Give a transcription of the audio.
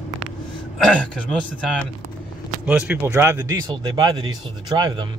Because most of the time, most people drive the diesel, they buy the diesels to drive them.